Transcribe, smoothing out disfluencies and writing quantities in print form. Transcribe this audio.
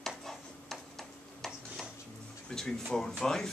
Between 4 and 5.